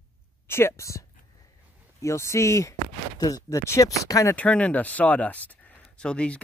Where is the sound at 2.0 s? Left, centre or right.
Left.